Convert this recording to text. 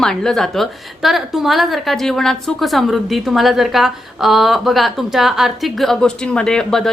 मानलं जातं. तर तुम्हाला जर का जीवनात सुख समृद्धी, तुम्हाला जर का बघा तुमच्या आर्थिक गोष्टींमध्ये बदल.